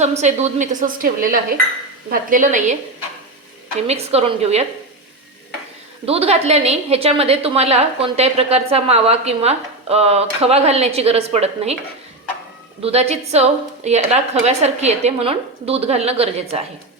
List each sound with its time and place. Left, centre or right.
0.0 s a woman's voice: right
3.8 s a woman's voice: right
6.1 s a woman's voice: right
12.8 s a woman's voice: right